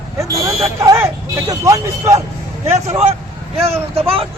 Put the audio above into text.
हे नरेंद्र काळे, त्याचे दोन मिस्टर, हे सर्व हे दबाव.